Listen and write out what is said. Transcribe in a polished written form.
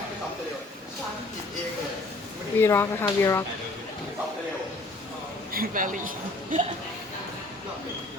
วีร็อกนะคะวีร็อก แบรี่